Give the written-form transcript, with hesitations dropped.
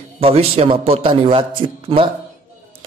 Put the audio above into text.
ભવિષ્યમાં પોતાની વાતચીતમાં.